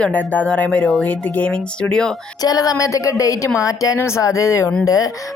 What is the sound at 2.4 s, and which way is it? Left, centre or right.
Speech, left.